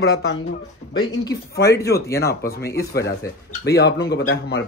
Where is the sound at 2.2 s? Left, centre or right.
Left.